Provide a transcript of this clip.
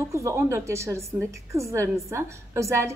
9 ile 14 yaş arasındaki kızlarınıza özellikle.